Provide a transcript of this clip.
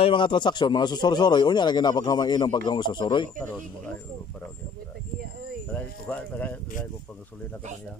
Ay mga transaksyon, mga susor-soroy, unya lagi na pagkamang inom pagkang susuroy. Karon mo ay para niya. Tagay ko pang gasolina karon niya.